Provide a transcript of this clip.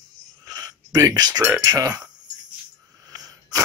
Big stretch, huh?